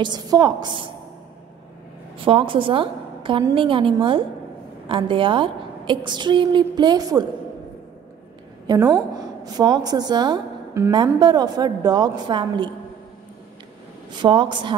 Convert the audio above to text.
It's fox. Fox is a cunning animal and they are extremely playful. You know, fox is a member of a dog family. Fox.